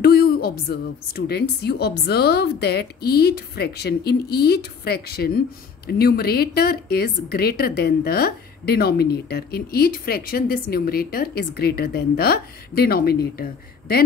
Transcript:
Do you observe, students? You observe that in each fraction, numerator is greater than the denominator. In each fraction, this numerator is greater than the denominator. Then